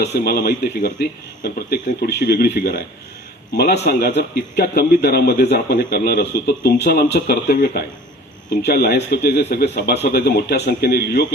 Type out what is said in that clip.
असेल, मला माहीत नाही फिगर ती, कारण प्रत्येक ठिकाणी थोडीशी वेगळी फिगर आहे. मला सांगा, जर इतक्या कमी दरामध्ये जर आपण हे करणार असू, तर तुमचं आणि आमचं कर्तव्य काय? तुमच्या लायन्स क्लबचे जे सगळे सभासद आहेत, जे मोठ्या संख्येने लिओ.